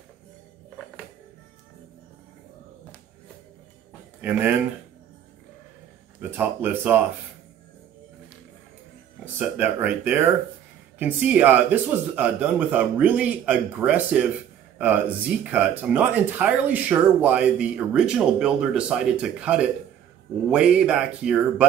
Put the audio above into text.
And then the top lifts off. We'll set that right there. You can see this was done with a really aggressive Z-cut. I'm not entirely sure why the original builder decided to cut it way back here, but